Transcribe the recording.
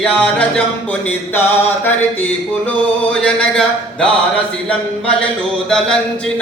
యారజంపు నిద్దాతరి తీపులోయనగ దారశిలన్ వలెలో దలంచిన.